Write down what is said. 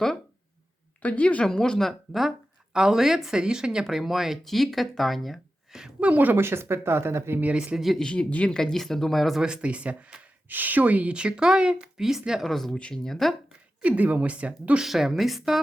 То тоді вже можна, да? Але це рішення приймає тільки Таня. Ми можемо ще спитати, наприклад, якщо жінка дійсно думає розвестися, що її чекає після розлучення. Да? І дивимося душевний стан.